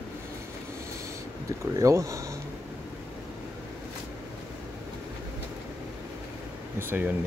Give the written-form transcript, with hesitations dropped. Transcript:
The grill is a unique.